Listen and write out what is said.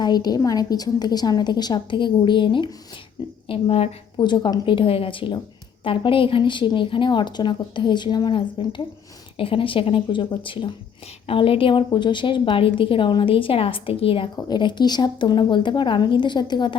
সাইডে মানে পিছন থেকে সামনে থেকে সব থেকে ঘুরিয়ে এনে এবার পুজো কমপ্লিট হয়ে গেছিলো। তারপরে এখানে অর্চনা করতে হয়েছিল আমার হাজব্যান্ডের, এখানে সেখানে পুজো করছিল। অলরেডি আমার পুজো শেষ, বাড়ির দিকে রওনা দিয়েছি। আর আসতে গিয়ে দেখো এটা কী সাপ তোমরা বলতে পারো? আমি কিন্তু সত্যি কথা।